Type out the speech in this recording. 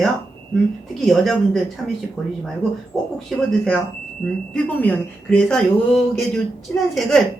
특히 여자분들 참이씨 버리지 말고 꼭꼭 씹어 드세요. 피부 미용이. 그래서 요게 좀 진한 색을.